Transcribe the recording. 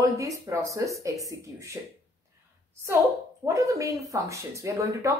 All these process execution. So, what are the main functions? We are going to talk